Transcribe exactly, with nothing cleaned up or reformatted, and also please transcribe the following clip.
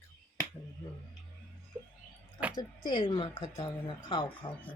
হুম। অত তেল মাখাতে হবে না, খাও খাও।